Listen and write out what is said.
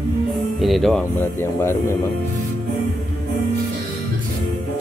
Ini doang berarti yang baru memang.